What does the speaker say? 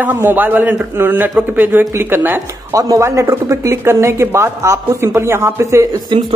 हम मोबाइल वाले नेटवर्क पे जो है क्लिक करना है और मोबाइल नेटवर्क पे क्लिक करने के बाद आपको सिंपल यहाँ पे से सिम